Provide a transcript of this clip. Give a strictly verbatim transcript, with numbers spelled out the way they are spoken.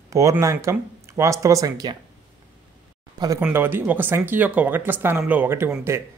పూర్ణాంకం, వాస్తవ సంఖ్య. పదకొండవది, ఒక సంఖ్య యొక్క ఒకట్ల స్థానంలో ఒకటి ఉంటే.